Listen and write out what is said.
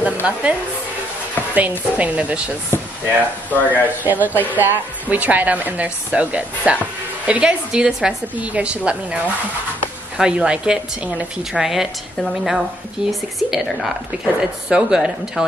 The muffins, Zane's cleaning the dishes. Yeah, sorry guys. They look like that. We tried them and they're so good. So if you guys do this recipe, you guys should let me know how you like it, and if you try it, then let me know if you succeeded or not, because it's so good, I'm telling